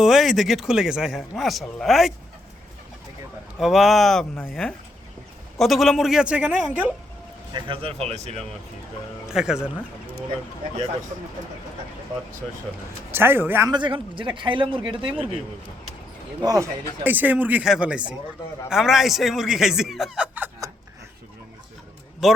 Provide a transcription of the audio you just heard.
এই যে গেট খুলে গেছে। হ্যাঁ, মাশাআল্লাহ, এই অভাব নাই। হ্যাঁ, কতগুলো মুরগি আছে এখানে আঙ্কেল? 1000 ফলাইছিলাম আর কি। 1000 না? আব্বু মনে হয় ইয়া করছে, 500-600। হ্যাঁ। যাই হোক, আমরা যখন যেটা খাইলাম মুরগি, এটা তো এই মুরগি। ও, এই সেই মুরগি খাই ফেলাইছি আমরা, এই সেই মুরগি খাইছি। 800 গ্রাম হয়েছে। বড়।